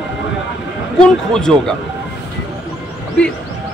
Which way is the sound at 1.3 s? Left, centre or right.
Centre.